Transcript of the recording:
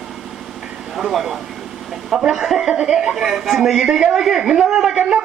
அப்புறம் சின்ன இடையழகு மின்னலோட கண்ண.